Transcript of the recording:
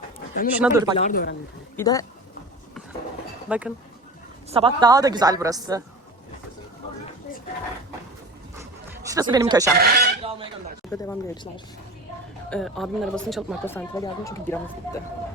Şuna dur bak. Bir de bakın. Sabah daha da güzel burası. Şurası benim köşem. Burada devam gençler. Abimin arabasını çalıp Makro Center'a geldim çünkü biramız bitti.